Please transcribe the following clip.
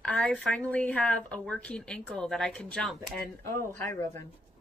I finally have a working ankle that I can jump, and oh, hi Roven.